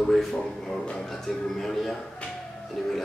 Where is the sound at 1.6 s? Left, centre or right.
Centre.